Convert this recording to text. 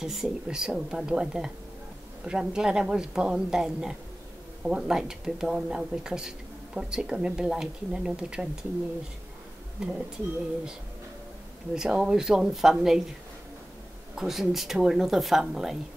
To see it was so bad weather. But I'm glad I was born then. I won't like to be born now because what's it going to be like in another 20 years, 30 years? There was always one family, cousins to another family.